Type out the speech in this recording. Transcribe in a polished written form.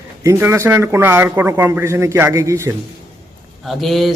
International কোনো আর কোনো কম্পিটিশনে কি আগে গিয়েছেন? আগে।